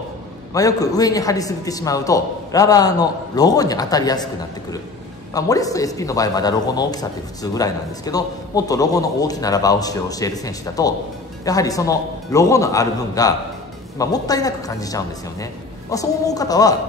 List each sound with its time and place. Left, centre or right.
0.5 s a man's voice: centre
5.3 s a man's voice: centre